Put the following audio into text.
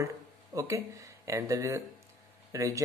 Okay, and the region.